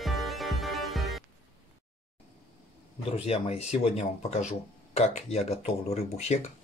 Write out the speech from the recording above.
Друзья мои, сегодня я вам покажу, как я готовлю рыбу хек.